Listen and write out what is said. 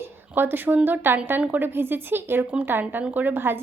কত সুন্দর টান টান করে ভেজেছি। এরকম টান টান করে ভাজ।